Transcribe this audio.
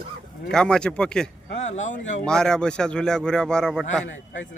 कामाचे पक्के? हा, लावून घ्या. माऱ्या बशा, झुल्या घुऱ्या, बारा बट्टा. नाही, काहीच.